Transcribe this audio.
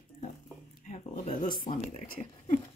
Oh, I have a little bit of the slummy there too.